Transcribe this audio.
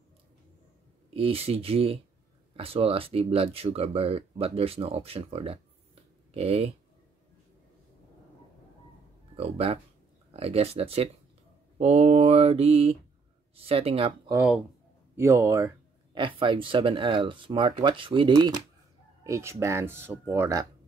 ECG, as well as the blood sugar, but there's no option for that. Okay, go back. I guess that's it for the setting up of your F57L smartwatch with the HBand support app.